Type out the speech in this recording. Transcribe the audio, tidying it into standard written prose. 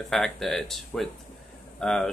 The fact that with